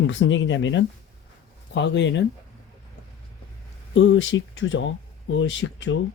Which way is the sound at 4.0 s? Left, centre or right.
Left.